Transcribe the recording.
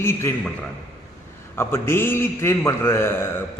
Train பண்ணுறாங்க. அப்போ daily train பண்ணுற.